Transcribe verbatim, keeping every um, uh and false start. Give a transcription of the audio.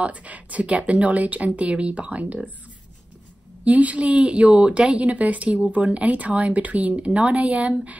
To get the knowledge and theory behind us. Usually your day at university will run any time between nine A M.